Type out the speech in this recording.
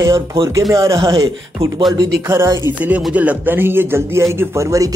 और 4K में आ रहा है, फुटबॉल भी दिखा रहा है, इसलिए मुझे लगता नहीं ये जल्दी आएगी। फरवरी के।